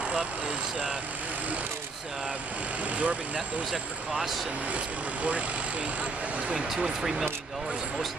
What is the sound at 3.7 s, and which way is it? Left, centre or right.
Speech, centre.